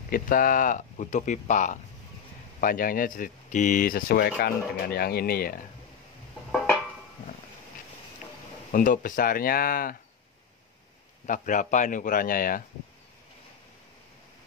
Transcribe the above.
Kita butuh pipa, panjangnya disesuaikan dengan yang ini ya. Untuk besarnya entah berapa ini ukurannya ya.